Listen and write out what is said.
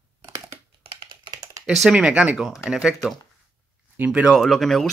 Es semimecánico, en efecto. Pero lo que me gusta